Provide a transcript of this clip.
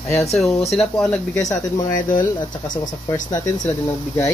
Ayan, so sila po ang nagbigay sa atin mga idol, at saka sa first natin sila din nagbigay.